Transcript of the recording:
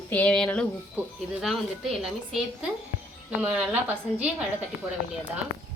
தேவையான அளவு உப்பு. இதுதான் வந்துட்டு எல்லாமே சேர்த்து நம்ம நல்லா பசைஞ்சு வடை தட்டி போட வேண்டியதுதான்.